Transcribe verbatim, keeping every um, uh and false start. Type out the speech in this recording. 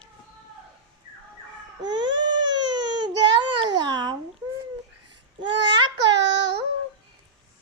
উম, মজা। করো।